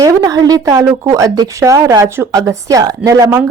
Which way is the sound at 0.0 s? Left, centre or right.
Right.